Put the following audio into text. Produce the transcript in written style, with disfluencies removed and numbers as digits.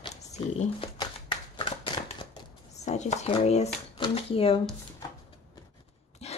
See. Sagittarius, thank you.